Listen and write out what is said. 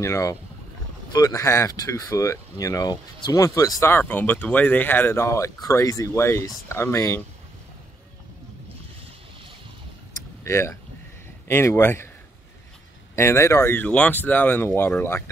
You know, foot and a half, 2 foot, you know. It's 1 foot styrofoam, but the way they had it all at crazy waste, I mean, yeah. Anyway, and they'd already launched it out in the water like